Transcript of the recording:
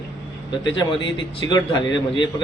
तर त्याच्यामध्ये ते चिकट झालेले म्हणजे.